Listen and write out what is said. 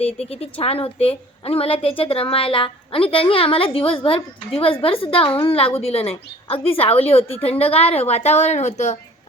ते किती छान होते आणि मला त्याच्यात रमायला आणि त्यांनी आम्हाला दिवसभरसुद्धा ऊन लागू दिलं नाही. अगदी सावली होती, थंडगार वातावरण होतं.